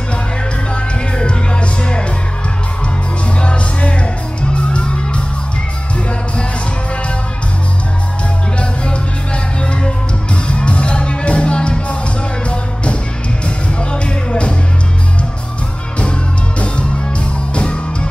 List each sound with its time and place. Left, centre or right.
1.1 s music: left
3.3 s music: left
8.5 s music: left
13.7 s music: left
16.0 s music: left